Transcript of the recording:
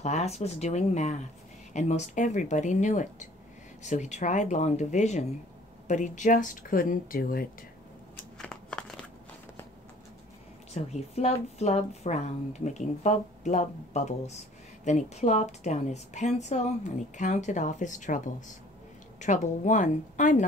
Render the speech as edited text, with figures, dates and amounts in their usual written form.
Class was doing math, and most everybody knew it. So he tried long division, but he just couldn't do it. So he flub, flub, frowned, making bub, blub, bubbles. Then he plopped down his pencil and he counted off his troubles. Trouble one, I'm not.